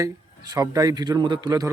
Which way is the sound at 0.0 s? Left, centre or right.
Centre.